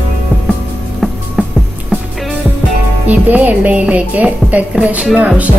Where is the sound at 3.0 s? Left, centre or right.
Right.